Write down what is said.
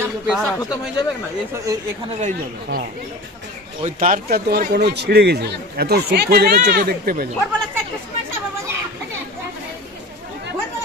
পেশা খতম হয়ে যাবে না, এখানে রয়ে যাবে। হ্যাঁ, ওই তারটা তোমার কোনো ছিঁড়ে গেছে, এত সূক্ষ্ম যেটা চোখে দেখতে পেয়ে।